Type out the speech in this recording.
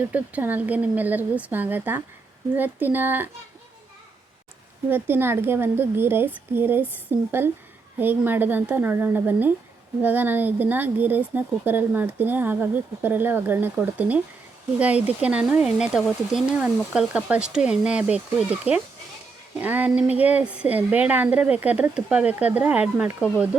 YouTube ಚಾನಲ್ಗೆ ನಿಮ್ಮೆಲ್ಲರಿಗೂ ಸ್ವಾಗತ. ಇವತ್ತಿನ ಅಡುಗೆ ಬಂದು ghee rice. Ghee rice simple ಹೇಗೆ ಮಾಡೋದು ಅಂತ ನೋಡೋಣ ಬನ್ನಿ. ಇವಾಗ ನಾನು ಇದನ್ನು ಗೀ ರೈಸ್ನ ಕುಕ್ಕರಲ್ಲಿ ಮಾಡ್ತೀನಿ, ಹಾಗಾಗಿ ಕುಕ್ಕರಲ್ಲೇ ಒಗ್ಗರಣೆ ಕೊಡ್ತೀನಿ. ಈಗ ಇದಕ್ಕೆ ನಾನು ಎಣ್ಣೆ ತೊಗೋತಿದ್ದೀನಿ. ಒಂದು 3/4 ಕಪ್ಪಷ್ಟು ಎಣ್ಣೆ ಬೇಕು ಇದಕ್ಕೆ. ನಿಮಗೆ ಬೇಡ ಅಂದರೆ ಬೇಕಾದರೆ ತುಪ್ಪ ಬೇಕಾದರೆ ಆ್ಯಡ್ ಮಾಡ್ಕೋಬೋದು.